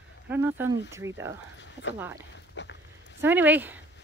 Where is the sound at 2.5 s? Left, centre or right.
Left.